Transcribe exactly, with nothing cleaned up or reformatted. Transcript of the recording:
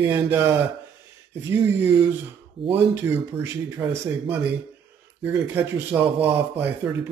And uh, if you use one tube per sheet and try to save money, you're gonna cut yourself off by thirty percent.